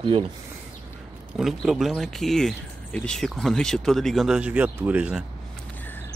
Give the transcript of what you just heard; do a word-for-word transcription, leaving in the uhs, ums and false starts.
Tranquilo. O único problema é que eles ficam a noite toda ligando as viaturas, né?